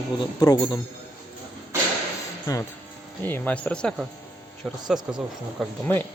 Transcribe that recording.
Проводом. От. І майстер цеха через це сказав, що, ну, как бы ми.